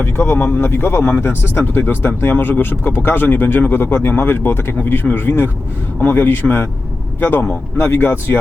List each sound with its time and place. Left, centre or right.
0.0 s speech: left
4.8 s a man's voice: left
7.8 s speech: left